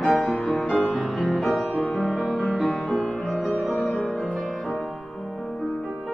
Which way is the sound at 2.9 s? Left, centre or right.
Centre.